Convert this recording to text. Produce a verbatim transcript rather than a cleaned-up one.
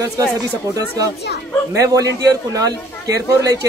का, सभी सपोर्टर्स का। मैं volunteer Kunal, care for life.